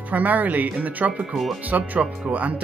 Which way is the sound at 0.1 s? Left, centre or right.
Right.